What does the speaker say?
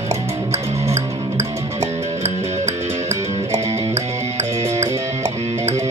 (no speech)